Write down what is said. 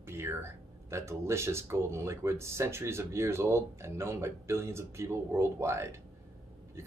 Beer. That delicious golden liquid, centuries of years old and known by billions of people worldwide. You